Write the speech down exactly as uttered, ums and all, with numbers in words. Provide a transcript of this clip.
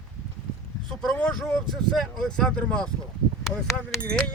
Супроводжував це все Олександр Маслов. Олександр Євгенійович.